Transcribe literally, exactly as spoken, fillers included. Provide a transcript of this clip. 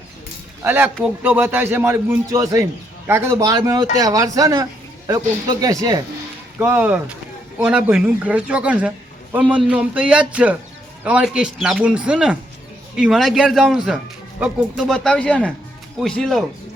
અલ્યા, કોક તો બતાવશે મારી બુન ચો છે એમ. કારણ કે તો બાર મહિનો તહેવાર છે ને, એટલે કોક તો કહેશે કે ઓના ભાઈનું ઘર ચોકણ છે. પણ મને નામ તો યાદ છે કે અમારે કૃષ્ણા બુન છે ને, ઈવાના ઘેર જવાનું છે. પણ કોક તો બતાવશે ને, પૂછી લઉં.